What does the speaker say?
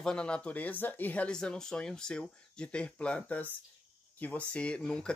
A natureza e realizando um sonho seu de ter plantas que você nunca